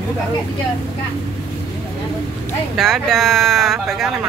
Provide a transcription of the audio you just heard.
Dadah, pegang nih.